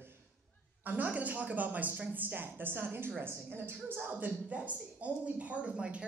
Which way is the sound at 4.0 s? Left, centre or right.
Right.